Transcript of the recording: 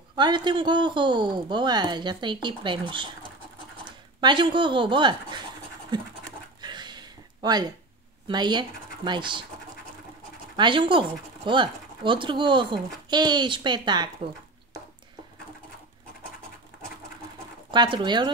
Olha, tem um gorro. Boa, já tem aqui prémios. Mais um gorro, boa. Olha, meia, mais. Mais um gorro, boa. Outro gorro. Ei, espetáculo. 4 euros.